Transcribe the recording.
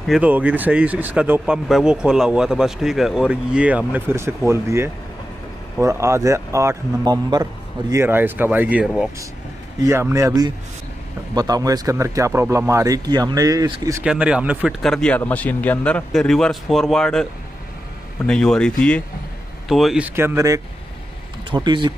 ये तो होगी थी सही, इसका जो पंप है वो खोला हुआ था बस, ठीक है। और ये हमने फिर से खोल दिए। और आज है 8 नवंबर और ये रहा इसका भाई गियर बॉक्स। ये हमने अभी बताऊंगा इसके अंदर क्या प्रॉब्लम आ रही है कि हमने इसके अंदर हमने फिट कर दिया था मशीन के अंदर, रिवर्स फॉरवर्ड नहीं हो रही थी ये। तो इसके अंदर एक छोटी सी